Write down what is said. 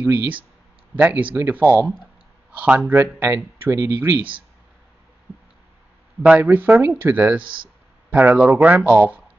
Degrees, that is going to form 120 degrees. By referring to this parallelogram of